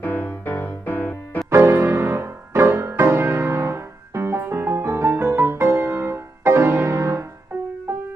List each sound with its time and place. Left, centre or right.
0.0 s music: left
1.5 s music: right